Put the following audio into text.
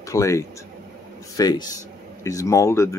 Plate face is molded.